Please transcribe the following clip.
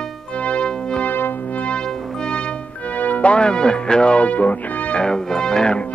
Why in the hell don't you have the man